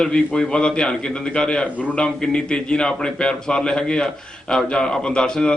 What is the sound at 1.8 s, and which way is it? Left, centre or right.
Speech, left.